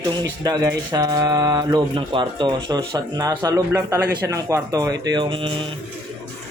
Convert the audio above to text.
Itong isda guys sa loob ng kwarto. So nasa loob lang talaga siya ng kwarto. Ito yung